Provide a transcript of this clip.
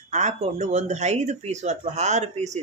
ಹಾಕ್ಕೊಂಡು ಒಂದು 5 ಪೀಸು ಅಥವಾ 6 ಪೀಸ್.